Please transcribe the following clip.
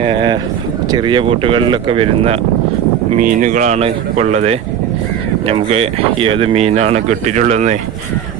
ചെറിയ ബോട്ടുകളിലൊക്കെ വരുന്ന മീനുകളാണ് ഇപ്പോൾ ഉള്ളത്. നമുക്ക് ഏത് മീനാണ് കിട്ടിയിട്ടുള്ളതെന്ന്.